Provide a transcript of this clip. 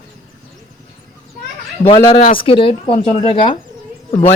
ব্রয়লারের আজকে রেট 55 টাকা।